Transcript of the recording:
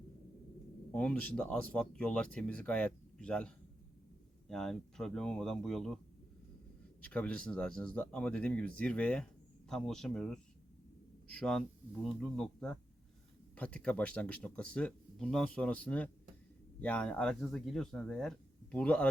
Onun dışında asfalt yollar temiz, gayet güzel. Yani problem olmadan bu yolu çıkabilirsiniz aracınızda. Ama dediğim gibi zirveye tam ulaşamıyoruz. Şu an bulunduğum nokta patika başlangıç noktası. Bundan sonrasını yani aracınızla geliyorsanız eğer burada.